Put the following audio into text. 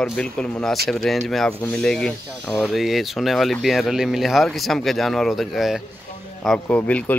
और बिल्कुल मुनासिब रेंज में आपको मिलेगी। और ये सुने वाली भी है, रली मिली, हर किस्म के जानवर होते हैं आपको बिल्कुल।